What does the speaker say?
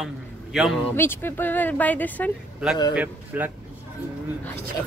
Yum. Which people will buy this one? Black pepper, black.